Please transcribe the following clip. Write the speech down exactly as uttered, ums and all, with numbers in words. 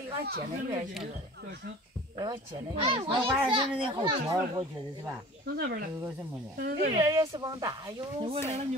俺接那院行的，我接那院。那晚上那好接，我觉得是吧？有个什么的？里边也是往大，游泳池。